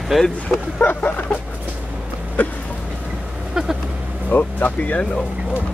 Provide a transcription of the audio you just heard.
Heads. Oh, duck again. Oh.